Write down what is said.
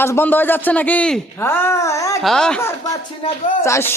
কাজ বন্ধ হয়ে যাচ্ছে নাকি? হ্যাঁ। হ্যাঁ? আর পাচ্ছি না গো। 400।